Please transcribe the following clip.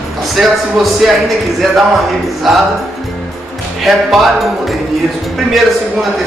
Tá certo? Se você ainda quiser dar uma revisada, repare no modernismo. Primeira, segunda, terceira.